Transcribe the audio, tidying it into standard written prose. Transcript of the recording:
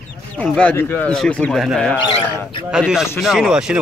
ومن بعد نشوفوا لهنايا هادو شنو.